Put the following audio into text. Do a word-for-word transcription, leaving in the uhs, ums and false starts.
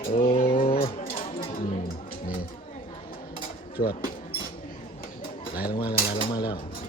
โอ้ อืม นี่ จวด ไหลลงมาแล้วไหลลงมาแล้ว